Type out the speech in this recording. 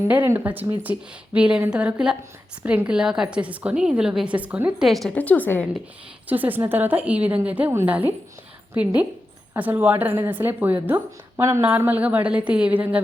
రెండు పచ్చిమిర్చి వీలైనంత వరకు ఇలా స్ప్రింకిల్లా కట్ చేసేసుకొని ఇందులో వేసేసుకొని టేస్ట్ అయితే చూసేయండి. చూసేసిన తర్వాత ఈ విధంగా అయితే ఉండాలి పిండి. అసలు వాటర్ అనేది అసలే పోయొద్దు. మనం నార్మల్గా వడలైతే ఏ విధంగా